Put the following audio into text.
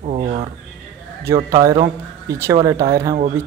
और जो टायरों पीछे वाले टायर हैं वो भी।